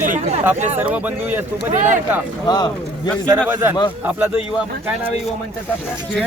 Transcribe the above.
आपले सर्व बंधू या सोबत येणार का? सर्वजण. आपला जो युवा, काय नाव आहे युवा मंचाचा आपला?